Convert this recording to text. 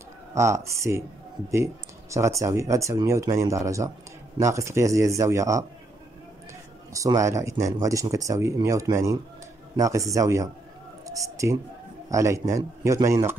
ACB شنو غتساوي؟ غتساوي 180 درجة ناقص القياس ديال الزاوية A مقسومة على 2، وهذه شنو كتساوي؟ 180 ناقص الزاوية 60 على 2، 180 ناقص.